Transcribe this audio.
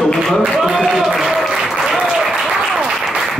Roepen.